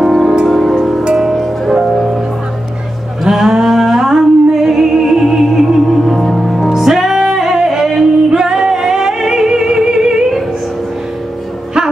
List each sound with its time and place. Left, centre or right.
0.0 s music: centre
1.1 s music: centre
3.3 s music: centre
6.1 s music: centre
7.2 s music: centre
7.4 s music: centre
8.3 s music: centre